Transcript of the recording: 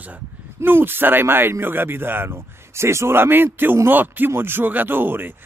Non sarai mai il mio capitano, sei solamente un ottimo giocatore.